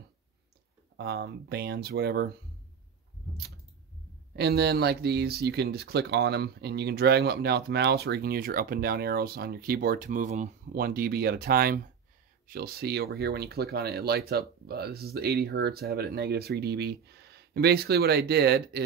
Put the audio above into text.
Bands, whatever. And then like these, you can just click on them and you can drag them up and down with the mouse, or you can use your up and down arrows on your keyboard to move them 1 dB at a time. As you'll see over here, when you click on it, it lights up. This is the 80 hertz. I have it at negative 3 dB. And basically what I did